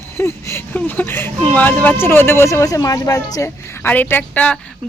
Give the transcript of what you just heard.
মাছ বাচ্ছে, রোদে বসে বসে মাছ বাচ্ছে। আর এটা একটা।